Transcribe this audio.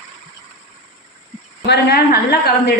பாருங்க, நல்லா கலந்து.